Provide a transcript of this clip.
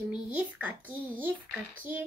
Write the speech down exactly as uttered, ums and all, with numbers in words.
Иска, кииска, ки.